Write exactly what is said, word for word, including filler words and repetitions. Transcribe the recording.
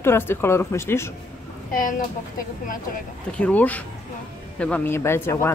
Która z tych kolorów myślisz? Ten obok tego pomarańczowego. Taki róż? No. Chyba mi nie będzie ładny.